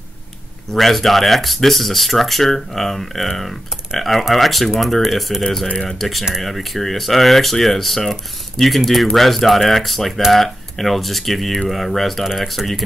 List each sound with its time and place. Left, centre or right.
0.7 s speech: centre
5.4 s speech: centre